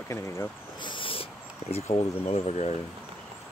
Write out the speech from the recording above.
Fucking A, yo. It's cold as a motherfucker out here.